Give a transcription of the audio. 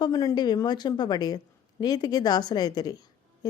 నుండి విమోచింపబడి నీతికి దాసులైతిరి.